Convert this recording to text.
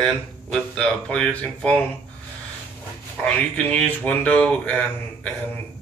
In with polyurethane foam. You can use window and